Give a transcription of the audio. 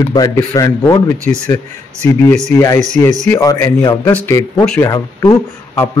By different board, which is CBSE, ICSE or any of the state boards. You have to upload.